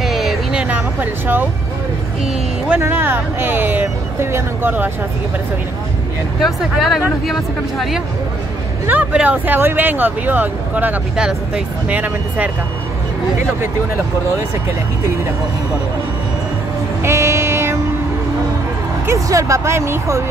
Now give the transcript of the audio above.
Vine nada más por el show. Y bueno, nada, estoy viviendo en Córdoba ya, así que por eso vine. Bien. ¿Te vas a quedar algunos días más en Villa María? No, pero o sea, voy y vengo, vivo en Córdoba capital, o sea, estoy medianamente cerca. ¿Qué es lo que te une a los cordobeses que elegiste vivir en Córdoba? Qué sé yo, el papá de mi hijo vive